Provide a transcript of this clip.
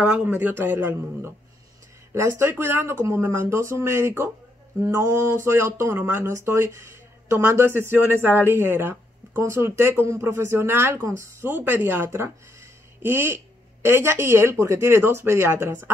Trabajo me dio traerla al mundo. La estoy cuidando como me mandó su médico. No soy autónoma, no estoy tomando decisiones a la ligera. Consulté con un profesional, con su pediatra, y ella y él, porque tiene dos pediatras.